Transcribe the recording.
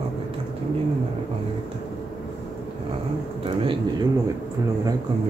따로 당기는 말고 안 되겠다. 자, 그 다음에 이제 여기로 블럭을 할 겁니다.